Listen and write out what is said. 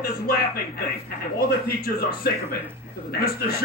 This laughing thing. All the teachers are sick of it. Mr.